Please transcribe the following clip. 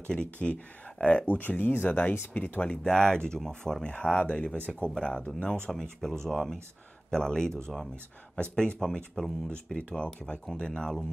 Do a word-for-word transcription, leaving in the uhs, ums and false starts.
Aquele que é, utiliza da espiritualidade de uma forma errada, ele vai ser cobrado não somente pelos homens, pela lei dos homens, mas principalmente pelo mundo espiritual, que vai condená-lo.